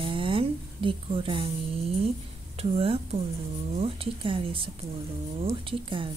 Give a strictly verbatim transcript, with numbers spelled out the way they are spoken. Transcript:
Dikurangi dua puluh dikali sepuluh dikali.